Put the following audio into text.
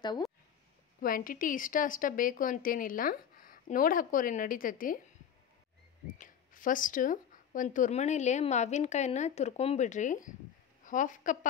Quantity ಇಷ್ಟ ಅಷ್ಟ ಬೇಕು ಅಂತೇನಿಲ್ಲ, ನೋಡಿ ಹಾಕೋರಿ, ನಡಿತೈತಿ. ಫಸ್ಟು ಒಂದು ತುರ್ಮಣಿಲೆ ಮಾವಿನಕಾಯಿನ ತುರ್ಕೊಂಬಿಡ್ರಿ. Half cup.